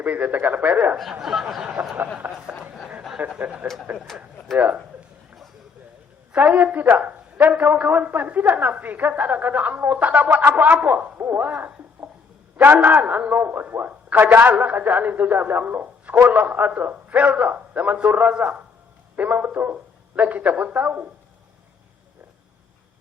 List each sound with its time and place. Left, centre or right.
0.0 s speech: right
1.2 s speech: centre
2.2 s a sound: right
3.9 s speech: centre
4.5 s speech: right
6.3 s a man's voice: right
14.5 s speech: right